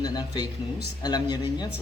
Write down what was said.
Ng fake news. Alam niyo rin yun.